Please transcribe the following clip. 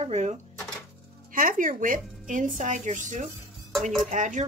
Roux. Have your whip inside your soup when you add your